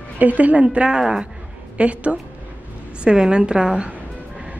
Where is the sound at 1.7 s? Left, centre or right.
Right.